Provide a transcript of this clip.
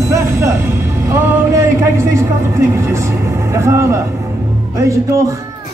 Vechten. Oh nee, kijk eens deze kant op, tinkertjes. Daar gaan we. Weet je het nog?